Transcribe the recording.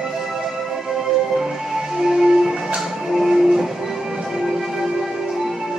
(no speech)